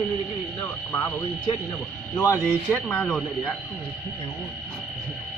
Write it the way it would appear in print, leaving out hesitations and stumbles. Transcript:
Cái gì đâu, bà bảo cái chết thì nó bảo loa gì chết ma lồn lại để không.